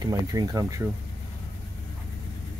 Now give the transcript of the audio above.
My dream come true.